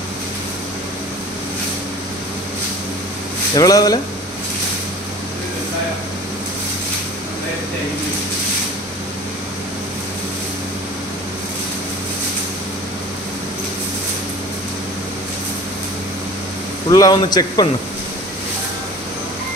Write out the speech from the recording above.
எவ்வளோ விலை? ஃபுல்லாக வந்து செக் பண்ணு.